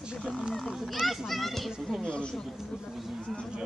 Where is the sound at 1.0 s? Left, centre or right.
Centre.